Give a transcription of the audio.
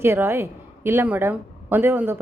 ರಾಯ್, ಇಲ್ಲ ಮೇಡಮ್, ಒಂದೇ ಒಂದು.